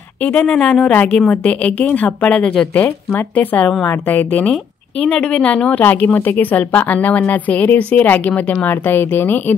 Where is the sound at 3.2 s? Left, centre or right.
Left.